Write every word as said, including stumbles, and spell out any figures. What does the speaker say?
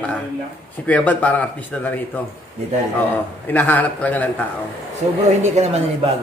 Si Kuya Bal parang artista na rito. Dito, dito. Oo. Hinahanap talaga ng tao. So bro, hindi ka naman nanibago.